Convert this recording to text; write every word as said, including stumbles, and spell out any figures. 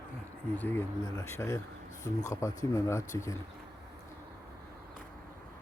Evet, iyice geldiler aşağıya. Zoom'u kapatayım da rahat çekelim.